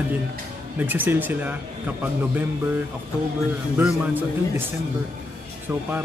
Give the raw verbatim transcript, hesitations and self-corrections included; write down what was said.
Imagine, nagsasale sila kapag November, October, Ber months until December. So para